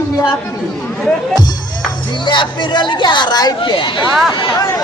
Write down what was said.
জিলাপি, জিলাপির লিগে 2.5 টাকা।